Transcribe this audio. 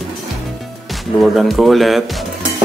Luwagan ko ulit.